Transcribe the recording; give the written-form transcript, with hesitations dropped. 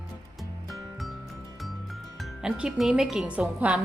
งั้นคลิปนี้แม่กิ่งส่งความ